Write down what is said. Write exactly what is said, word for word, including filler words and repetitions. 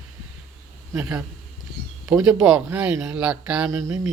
นะครับ ผมจะบอกให้นะหลักการมันไม่มี